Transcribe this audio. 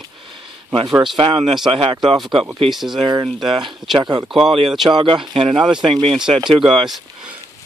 When I first found this, I hacked off a couple pieces there and check out the quality of the chaga. And another thing being said too, guys,